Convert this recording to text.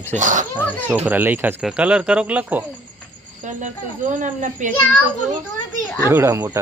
છે. છોકરા લખ્યા જ કરે. કલર કરો કે લખો? કલર તો જો ને, એમના પેકિંગ તો જો. એવડા મોટા.